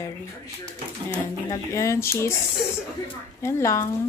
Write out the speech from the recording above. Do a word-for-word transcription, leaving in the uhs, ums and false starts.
Ayan, yan cheese. Yan lang.